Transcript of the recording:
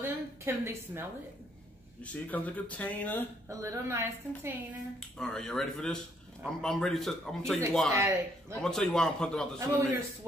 Can they smell it? You see, it comes in a container. A little nice container. All right, you ready for this? I'm ready to. I'm gonna tell you why. I'm gonna tell you why I'm pumped about this. I'm over here.